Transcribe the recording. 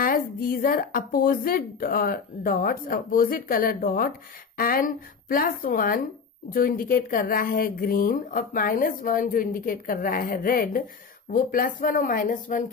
As these are opposite dots, opposite color dot, and +1 जो indicate कर रहा है ग्रीन और -1 जो इंडिकेट कर रहा है रेड, वो +1 और -1।